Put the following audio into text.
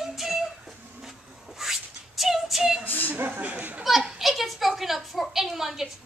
Ting, ting, ting. But it gets broken up before anyone gets